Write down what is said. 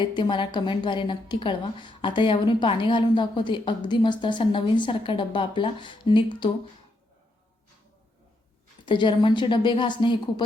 ते मला कमेंटद्वारे नक्की कळवा. आता यावर मी पाणी घालून दाखवते. अगदी मस्त असा नवीनसारखा डब्बा आपला निघतो. तर जर्मनचे डबे घासणे हे खूपच.